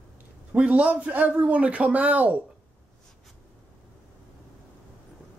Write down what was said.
We'd love everyone to come out.